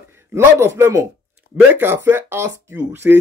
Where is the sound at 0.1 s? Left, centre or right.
Centre.